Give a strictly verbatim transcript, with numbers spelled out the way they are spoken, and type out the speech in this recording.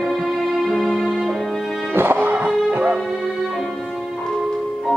(no speech)